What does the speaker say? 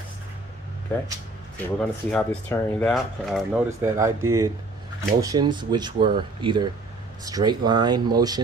Okay, so we're going to see how this turned out. Notice that I did motions which were either straight line motion.